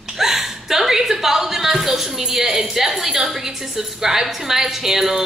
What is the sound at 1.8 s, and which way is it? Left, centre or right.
A woman's voice, centre.